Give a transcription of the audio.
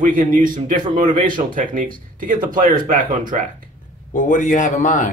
We can use some different motivational techniques to get the players back on track. Well, what do you have in mind?